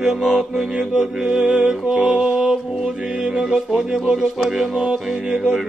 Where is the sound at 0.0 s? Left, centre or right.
Centre.